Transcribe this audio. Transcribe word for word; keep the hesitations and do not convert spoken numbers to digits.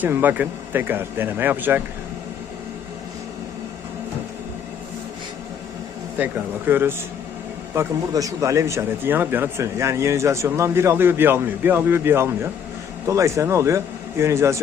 Şimdi bakın tekrar deneme yapacak. Tekrar bakıyoruz. Bakın burada şurada alev işareti yanıp yanıp sönüyor. Yani iyonizasyondan bir alıyor bir almıyor. Bir alıyor bir almıyor. Dolayısıyla ne oluyor? İyonizasyon.